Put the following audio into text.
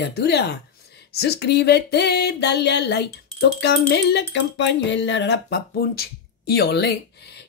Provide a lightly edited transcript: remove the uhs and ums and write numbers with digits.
Criatura, suscríbete, dale a like, tócame la campañuela, punch y ole.